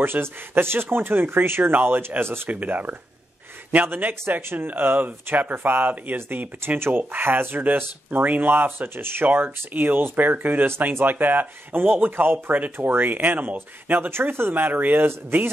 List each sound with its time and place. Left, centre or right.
0.0 s speech: right
2.5 s speech: right
3.8 s speech: right
15.0 s speech: right